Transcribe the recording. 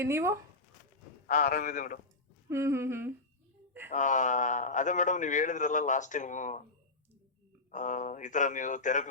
ನೀವು? ಹಾ, ಆರಾಮಿದೆ ಮೇಡಮ್. ಹ್ಞೂ ಹ್ಞೂ ಹ್ಞೂ ಅದೇ ಮೇಡಮ್, ನೀವ್ ಹೇಳಿದ್ರಲ್ಲ ಲಾಸ್ಟ್ ಟೈಮ್, ಈ ತರ ನೀವು ಥೆರಪಿ.